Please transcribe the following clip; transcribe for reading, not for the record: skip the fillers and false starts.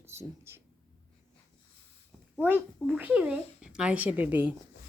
Vay, bu kimin? Ayşe bebeğin.